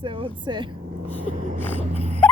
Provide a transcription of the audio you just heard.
Це оце.